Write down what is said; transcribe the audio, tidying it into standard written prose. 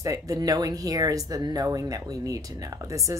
The knowing here is the knowing that we need to know. This is